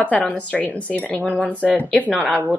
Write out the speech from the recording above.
Pop that on the street and see if anyone wants it. If not, I will